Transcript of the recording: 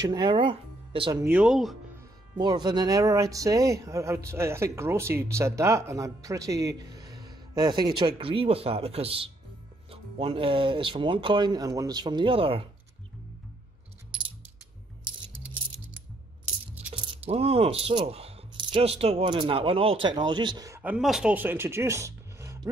Error. It's a mule, more than an error, I'd say. I think Grossi said that, and I'm pretty thinking to agree with that, because one is from one coin and one is from the other. Oh, so just a one in that one. All technologies. I must also introduce.